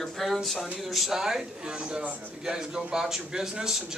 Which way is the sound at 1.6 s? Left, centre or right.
Right.